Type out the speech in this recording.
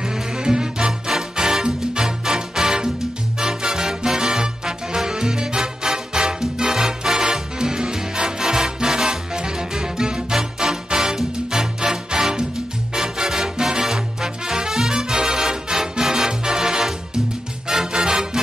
(no speech)